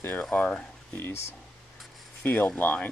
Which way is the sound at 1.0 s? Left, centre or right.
Left.